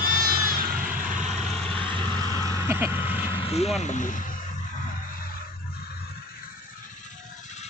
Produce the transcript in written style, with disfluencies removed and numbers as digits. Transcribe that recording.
తీయమంటుంది.